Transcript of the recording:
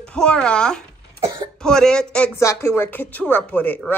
Zipporah put it exactly where Keturah put it, right?